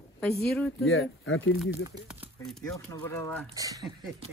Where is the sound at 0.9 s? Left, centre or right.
Left.